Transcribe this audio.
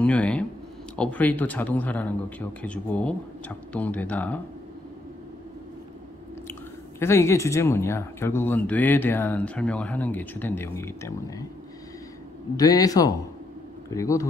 종류의 operate 자동사라는 거 기억해주고 작동되다. 그래서 이게 주제문이야. 결국은 뇌에 대한 설명을 하는 게 주된 내용이기 때문에 뇌에서 그리고.